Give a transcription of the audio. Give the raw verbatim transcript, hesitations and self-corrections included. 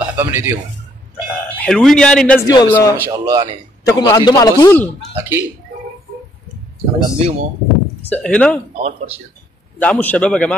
بحبها من أيديهم. حلوين يعني الناس دي ولا؟ بسم الله ما شاء الله يعني. تاكل من عندهم على طول؟ أكيد، أنا جنبيهم اهو. هنا اهو الفرش ده. دعموا الشباب يا جماعة.